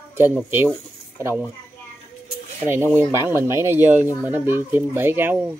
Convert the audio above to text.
Trên 1 triệu cái đầu. Cái này nó nguyên bản mình mấy nó dơ nhưng mà nó bị thêm bể cái áo.